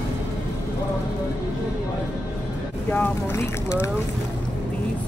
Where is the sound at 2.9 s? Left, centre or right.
Centre.